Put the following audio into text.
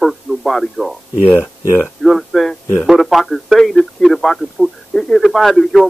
Personal bodyguard. Yeah, yeah. You understand? Yeah. But if I could save this kid, if I could put, if I had to give up